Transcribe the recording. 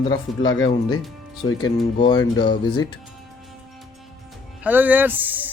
Andhra food లాగే ఉంది. So you can go and visit. Hello viewers.